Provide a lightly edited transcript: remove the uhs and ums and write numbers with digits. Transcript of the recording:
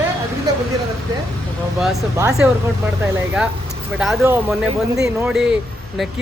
ಅದರಿಂದ ಬಂದಿರೋದಷ್ಟೇ. ಬಾಸೆ ವರ್ಕೌಟ್ ಮಾಡ್ತಾ ಇಲ್ಲ ಈಗ. ಬಟ್ ಆದರೂ ಮೊನ್ನೆ ಬಂದು ನೋಡಿ ನಕ್ಕಿ.